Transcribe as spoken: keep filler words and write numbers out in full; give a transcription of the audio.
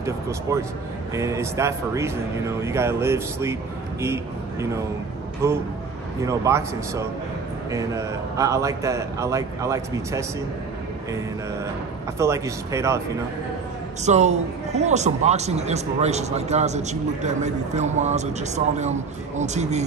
Difficult sports, and it's that for a reason. You know, you gotta live, sleep, eat, you know, hoop, you know, boxing. So, and uh, I, I like that. I like I like to be tested, and uh, I feel like it's just paid off, you know. So who are some boxing inspirations, like guys that you looked at maybe film-wise or just saw them on T V?